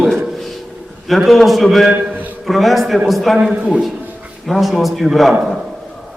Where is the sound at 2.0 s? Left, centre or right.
Right.